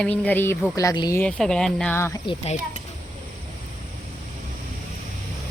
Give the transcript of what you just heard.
नवीन घरी भूक लागली आहे सगळ्यांना, येत आहेत.